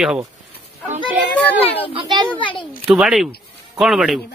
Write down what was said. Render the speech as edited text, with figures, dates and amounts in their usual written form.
ହବ? ତୁ ବାଡେଇବୁ? କଣ ବାଡେଇବୁ?